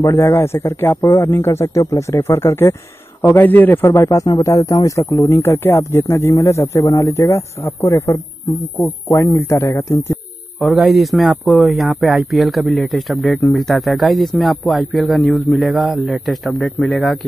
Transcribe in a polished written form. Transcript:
बढ़ जाएगा। ऐसे करके आप अर्निंग कर सकते हो प्लस रेफर करके। और गाइज ये रेफर बाईपास मैं बता देता हूँ, इसका क्लोनिंग करके आप जितना जीमेल है सबसे बना लीजिएगा, आपको रेफर को कॉइन मिलता रहेगा 3-3। और गाइज इसमें आपको यहाँ पे आईपीएल का भी लेटेस्ट अपडेट मिलता है। गाइज इसमें आपको आईपीएल का न्यूज़ मिलेगा, लेटेस्ट अपडेट मिलेगा कि।